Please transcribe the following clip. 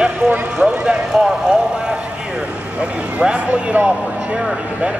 Jeff Gordon drove that car all last year, and he's raffling it off for charity to benefit.